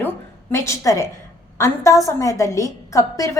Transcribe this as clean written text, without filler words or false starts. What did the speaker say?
ಮೆಚ್ಚುತ್ತಾರೆ. ಅಂಥ ಸಮಯದಲ್ಲಿ ಕಪ್ಪಿರುವೆ.